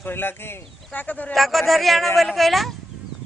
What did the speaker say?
କହିଲା କି? ତାକୁ ଧରି ଆଣ ବୋଲି କହିଲା।